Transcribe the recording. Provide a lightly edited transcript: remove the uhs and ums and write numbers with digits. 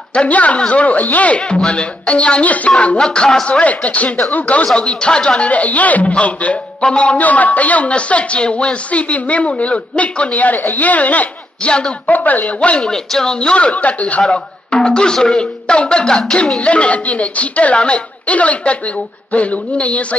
ဓမြလူစိုးတို့အရေး မှန်တယ်။ အညာမြစ်စကငခါဆိုတဲ့ကချင်တူခေါင်းဆောင်ပြီးထားကြနေတဲ့အရေး ဟုတ်တယ်။ ဗမော်မြို့မှာတရုတ်ငဆက်ကျင်ဝင်စီးပြီးမင်းမှုနေလို့နှိတ်ကွနေရတဲ့အရေးတွေနဲ့ရန်သူပတ်ပတ်လေဝိုင်းနေတဲ့ကျွန်တော်မျိုးတို့တပ်တွေဟာတော့အခုဆိုရင်တောင်ဘက်ကခင်မီလက်နဲ့အပြည့်နဲ့ချီတက်လာမဲ့အင်္ဂလိပ်တပ်တွေကိုဘယ်လိုနည်းနဲ့ရင်ဆိုင်